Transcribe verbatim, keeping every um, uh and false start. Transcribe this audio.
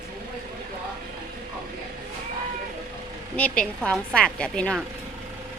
นี่เป็นของฝากจ้ะพี่น้อง